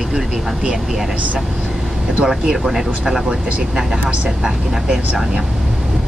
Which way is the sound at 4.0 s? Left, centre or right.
Right.